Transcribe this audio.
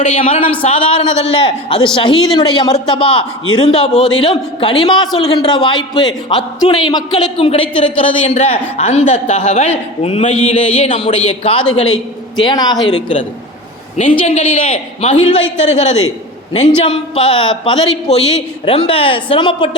மரணம் சாதாரணதல்ல, அது ஷஹீதினுடைய மர்த்தபா. இருந்த போதிலும் கலிமா சொல்கின்ற வாய்ப்பு அத்துணை மக்களுக்கும் கிடைத்திருக்கிறது என்ற அந்த தகவல் உண்மையிலேயே நம்முடைய காதுகளை தேனாக இருக்கிறது, நெஞ்சங்களிலே மகிழ்வை தருகிறது. நெஞ்சம் பதறிப்போய் ரொம்ப சிரமப்பட்டு.